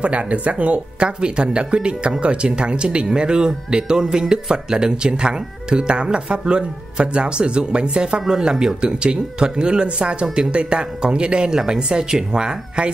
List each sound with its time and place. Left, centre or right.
0.0 s speech: right
10.2 s speech: centre
10.5 s speech: right